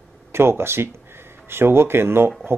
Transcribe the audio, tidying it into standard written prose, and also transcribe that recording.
強化し、兵庫県の